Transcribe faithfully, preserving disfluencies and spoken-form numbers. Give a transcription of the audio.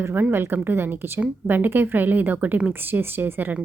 Everyone, welcome to Dhani Kitchen. బెండకాయ ఫ్రైలో ఇది ఒకటి మిక్స్ చేసి చేశారండి.